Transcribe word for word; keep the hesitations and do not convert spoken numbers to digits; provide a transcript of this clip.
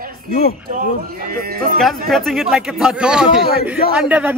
Yo, yo. This guy's petting it like it's a dog under the.